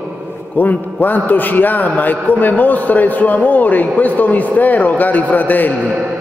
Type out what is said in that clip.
quanto ci ama e come mostra il suo amore in questo mistero, cari fratelli.